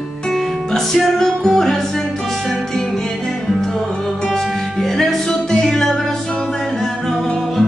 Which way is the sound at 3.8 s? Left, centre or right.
Centre.